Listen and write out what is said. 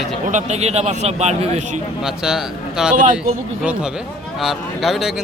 ওটার থেকে এটা বাচ্চা বাড়বে বেশি। বাচ্চা তাড়াতাড়ি গ্রোথ হবে। আর গাভিটা।